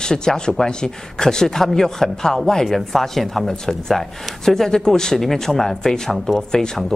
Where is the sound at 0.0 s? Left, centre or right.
Centre.